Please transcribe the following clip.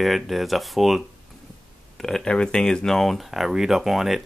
There's a full, everything is known. I read up on it.